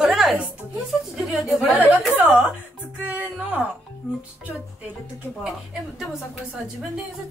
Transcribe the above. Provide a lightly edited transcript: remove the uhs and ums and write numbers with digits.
バレないの？偏差値出るやつ。バレない。だってさ、机のにちょって入れとけば。え、でもさ、これさ、自分で偏差値。